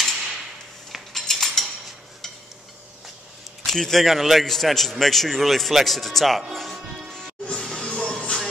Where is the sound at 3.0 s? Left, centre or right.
Centre.